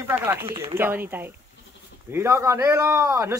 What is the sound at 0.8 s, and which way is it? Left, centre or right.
A man's voice, centre.